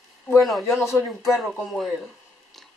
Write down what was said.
Bueno, yo no soy un perro como él.